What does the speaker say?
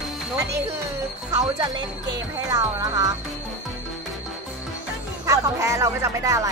อันนี้คือเขาจะเล่นเกมให้เรานะคะ ถ้าเขาแพ้เราก็จะไม่ได้อะไร